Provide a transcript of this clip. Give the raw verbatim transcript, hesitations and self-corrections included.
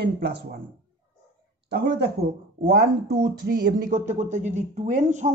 N plus one. তাহলে দেখো, one, two, three এমনি করতে করতে যদি টু এন।